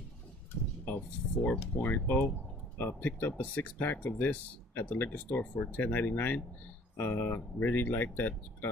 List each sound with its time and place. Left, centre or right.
1.4 s speech: left
7.0 s speech: left